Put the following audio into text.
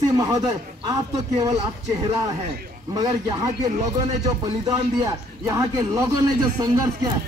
महोदय, आप तो केवल आप चेहरा है, मगर यहाँ के लोगों ने जो बलिदान दिया, यहाँ के लोगों ने जो संघर्ष किया।